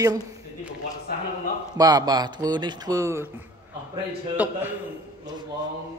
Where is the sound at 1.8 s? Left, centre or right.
Centre.